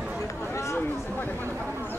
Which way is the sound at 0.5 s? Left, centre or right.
Left.